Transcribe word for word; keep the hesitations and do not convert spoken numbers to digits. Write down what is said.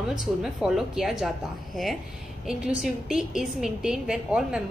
School में follow किया जाता है। Inclusivity is maintained when all members.